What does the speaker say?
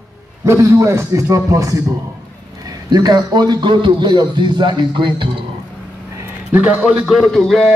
Maybe US is not possible. You can only go to where your visa is going to. You can only go to where.